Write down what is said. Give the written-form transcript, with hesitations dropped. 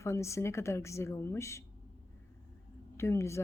Fanüsü ne kadar güzel olmuş. Dümdüz.